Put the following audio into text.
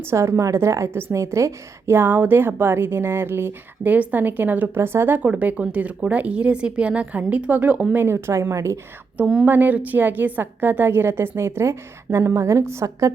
Serve ಮಾಡಿದ್ರೆ ಆಯಿತು ಸ್ನೇಹಿತರೆ. ಯಾವುದೇ ಹಬ್ಬ ಹರಿದಿನ ಇರಲಿ, ದೇವಸ್ಥಾನಕ್ಕೆ ಏನಾದರೂ ಪ್ರಸಾದ ಕೊಡಬೇಕು ಅಂತಿದ್ರು ಕೂಡ ಈ ರೆಸಿಪಿಯನ್ನು ಖಂಡಿತವಾಗ್ಲೂ ಒಮ್ಮೆ ನೀವು ಟ್ರೈ ಮಾಡಿ. ತುಂಬಾ ರುಚಿಯಾಗಿ ಸಖತ್ತಾಗಿರುತ್ತೆ ಸ್ನೇಹಿತರೆ. ನನ್ನ ಮಗನಿಗೆ ಸಖತ್.